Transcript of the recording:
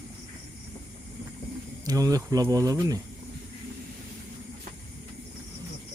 এর মধ্যে খোলা পাওয়া যাবে না?